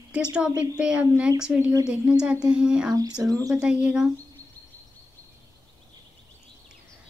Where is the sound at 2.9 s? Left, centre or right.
Right.